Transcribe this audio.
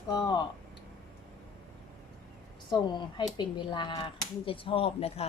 ก็ ส่งให้เป็นเวลาถึงจะชอบนะคะ